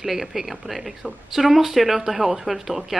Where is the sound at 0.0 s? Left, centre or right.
Centre.